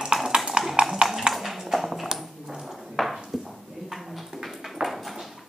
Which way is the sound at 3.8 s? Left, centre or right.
Centre.